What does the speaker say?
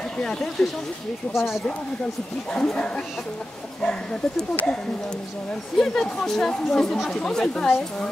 Si elle va être en chasse, mais je sais pas quand elle va être.